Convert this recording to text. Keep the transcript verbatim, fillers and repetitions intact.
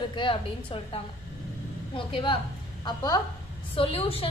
இருக்கு அப்படின்னு சொல்லிட்டாங்க. ஓகேவா? அப்போ சொல்யூஷன்.